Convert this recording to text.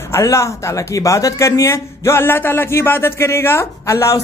अल्लाह ताला की इबादत करनी है। जो अल्लाह ताला की इबादत करेगा, अल्लाह।